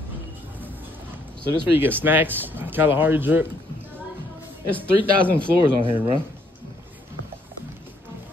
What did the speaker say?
So this is where you get snacks, Kalahari drip. It's 3,000 floors on here, bro.